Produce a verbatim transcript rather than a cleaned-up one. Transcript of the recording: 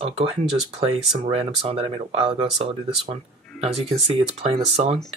I'll go ahead and just play some random song that I made a while ago, so I'll do this one. Now as you can see, it's playing the song.